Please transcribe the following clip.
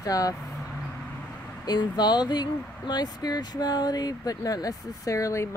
Stuff involving my spirituality, but not necessarily.